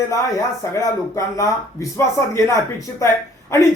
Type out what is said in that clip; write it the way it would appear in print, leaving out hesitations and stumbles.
ह्या सगळ्या लोकांना विश्वासात घेणं अपेक्षित आहे आणि.